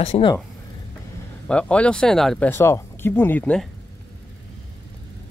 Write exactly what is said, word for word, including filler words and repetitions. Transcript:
Assim não. Mas olha o cenário, pessoal. Que bonito, né?